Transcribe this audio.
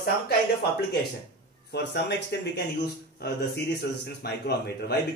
Some kind of application, for some extent we can use the series resistance microammeter. Why?